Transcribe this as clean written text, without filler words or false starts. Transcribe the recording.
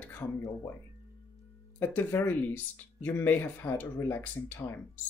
Come your way. At the very least, you may have had a relaxing time.